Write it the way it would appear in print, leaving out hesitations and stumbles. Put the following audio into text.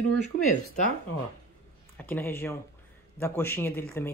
Cirúrgico mesmo, tá? Ó, aqui na região da coxinha dele também.